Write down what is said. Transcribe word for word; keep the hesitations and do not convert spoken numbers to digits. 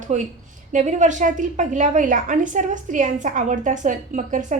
होईल. नवीन वर्षातील पहिला वहिला आणि सर्व स्त्रियांचा आवडता सण मकर.